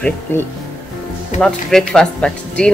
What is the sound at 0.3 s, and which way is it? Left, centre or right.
Speech, centre.